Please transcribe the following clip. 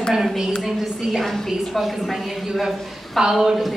Been amazing to see on Facebook, as many of you have followed.